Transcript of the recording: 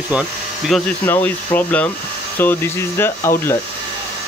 One, because it's now is problem. So this is the outlet.